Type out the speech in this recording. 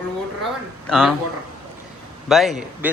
Water આવે ને. હા. વોટર. ભાઈ, બે.